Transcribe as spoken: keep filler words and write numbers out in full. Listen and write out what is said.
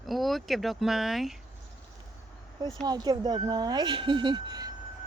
โอ้ยเก็บดอกไม้ ผู้ชายเก็บดอกไม้